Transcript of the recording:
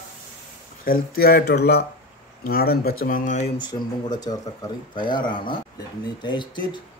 Healthy ആയിട്ടുള്ള നാടൻ പച്ചമാങ്ങായും ഷ്രിമ്പും കൂടെ ചേർത്ത കറി തയ്യാറാണ്. Let me taste it.